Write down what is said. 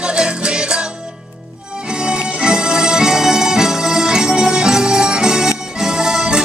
Ten cuidado.